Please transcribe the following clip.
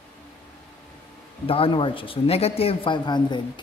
Downward siya. So, negative 500.